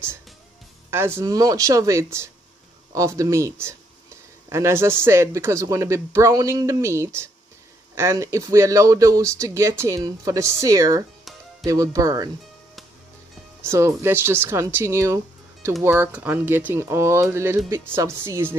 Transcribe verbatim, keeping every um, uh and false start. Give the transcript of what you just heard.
As much of it off the meat. And as I said, because we're gonna be browning the meat, and if we allow those to get in for the sear, they will burn. So let's just continue to work on getting all the little bits of seasoning.